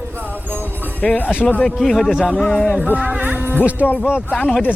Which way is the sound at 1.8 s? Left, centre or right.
Centre.